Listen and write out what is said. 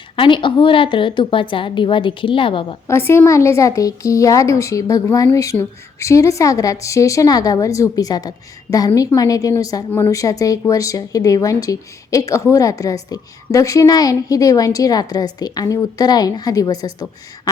आणि अहोरात्र तुपाचा दिवा देखील लावावा. असे मानले जाते की या दिवशी भगवान विष्णू क्षीरसागरात शेषनागावर झोपी जातात. धार्मिक मान्यतेनुसार मनुष्याचं एक वर्ष हे देवांची एक अहोरात्र असते. दक्षिणायन ही देवांची रात्र असते आणि उत्तरायण हा दिवस असतो.